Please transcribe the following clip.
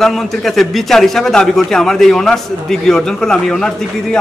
প্রধানমন্ত্রীর কাছে বিচার হিসাবে দাবি করছি, আমার যে অনার্স ডিগ্রি অর্জন করলাম, এই অনার্স ডিগ্রি দিয়ে।